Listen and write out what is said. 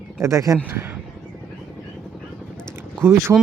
দেখেন খুবই সুন্দর।